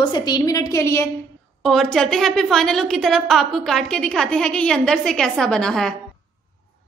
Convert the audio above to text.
2 से 3 मिनट के लिए। और चलते हैं फिर फाइनल लुक की तरफ, आपको काट के दिखाते हैं कि ये अंदर से कैसा बना है।